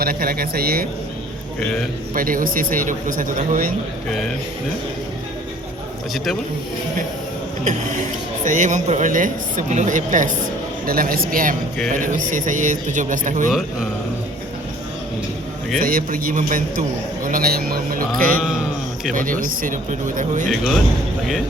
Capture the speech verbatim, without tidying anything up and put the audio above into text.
Rakan-rakan saya Okay. pada usia saya dua puluh satu tahun. Okay. Ya. Tak cerita pun? Saya memperoleh sepuluh A plus dalam S P M Okey. pada usia saya tujuh belas tahun. Good. Uh. Hmm. Okay. Saya pergi membantu golongan yang memerlukan Ah, okay, bagus. pada usia dua puluh dua tahun. Okay, good. Okay.